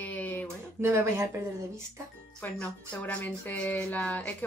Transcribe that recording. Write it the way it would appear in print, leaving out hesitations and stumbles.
Bueno. ¿No me vais a perder de vista? Pues no, seguramente es que